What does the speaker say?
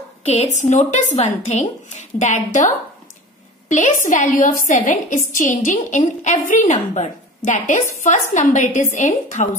Kids, notice one thing, that the place value of 7 is changing in every number. That is, first number it is in